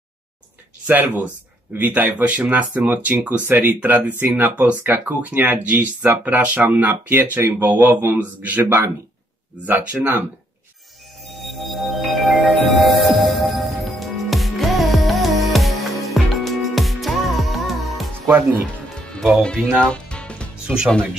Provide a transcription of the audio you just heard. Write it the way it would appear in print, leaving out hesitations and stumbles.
Serwus! Witaj w 18. odcinku serii Tradycyjna Polska Kuchnia. Dziś zapraszam na pieczeń wołową z grzybami. Zaczynamy! Składniki: wołowina, suszone grzyby.